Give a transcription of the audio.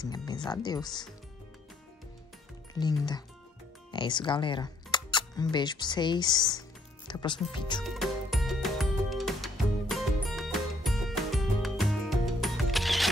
Benza a Deus. Linda. É isso, galera. Um beijo pra vocês. Até o próximo vídeo.